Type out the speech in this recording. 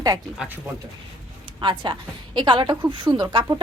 কি? 850। আচ্ছা, এই কালারটা খুব সুন্দর, কাপড়টা।